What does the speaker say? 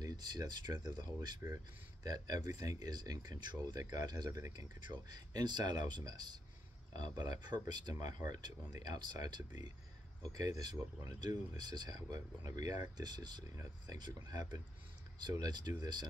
Need to see that strength of the Holy Spirit, that everything is in control, that God has everything in control. Inside, I was a mess, but I purposed in my heart on the outside to be, okay, this is what we're going to do. This is how we're going to react. This is, things are going to happen. So let's do this.